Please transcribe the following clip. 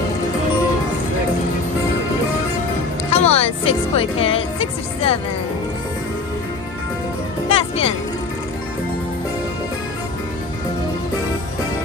Come on, 6 quick hit. 6 or 7. Fast spin.